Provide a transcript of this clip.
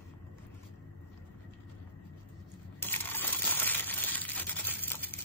(no speech)